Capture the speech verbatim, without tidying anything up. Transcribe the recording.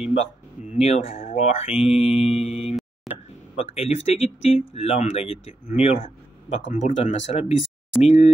Bak nirrahim. Bak elif de gitti, lam da gitti. Nir. Bakın buradan mesela Bismillah.